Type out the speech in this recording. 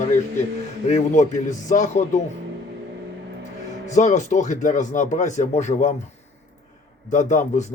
Нарешті Рівнопіль з заходу. Зараз трохи для разнообразия, може, вам додам.